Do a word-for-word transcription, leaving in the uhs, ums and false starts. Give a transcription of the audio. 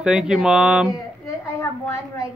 Thank you, Mom. I have one right.